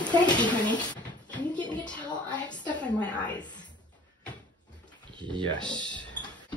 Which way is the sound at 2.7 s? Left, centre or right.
Centre.